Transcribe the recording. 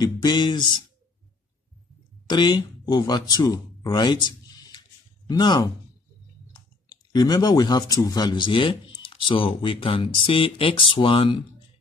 The base 3 over 2, right? Now, remember we have two values here, so we can say x1.